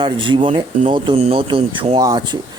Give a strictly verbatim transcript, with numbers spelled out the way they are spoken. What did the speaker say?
জীবনে নতুন নতুন ছোঁয়া আছে।